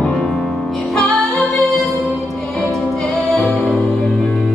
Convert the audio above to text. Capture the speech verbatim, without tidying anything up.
You had a busy day today.